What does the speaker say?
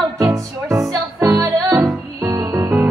Get yourself out of here.